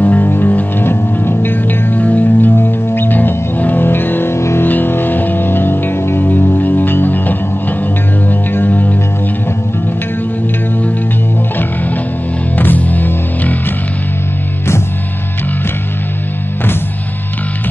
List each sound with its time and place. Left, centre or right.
0.0 s music: left
4.4 s music: left
4.6 s music: left
12.5 s music: left